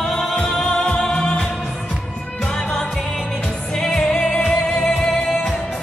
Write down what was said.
Write my name in the sand.